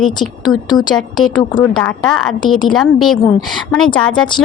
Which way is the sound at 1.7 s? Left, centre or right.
Centre.